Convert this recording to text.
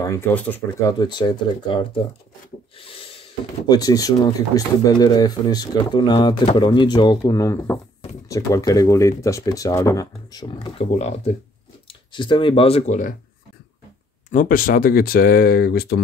Inchiostro sprecato, eccetera, carta. Poi ci sono anche queste belle reference cartonate per ogni gioco, non c'è qualche regoletta speciale, ma insomma, cavolate. Sistema di base qual è? Non pensate che c'è questo.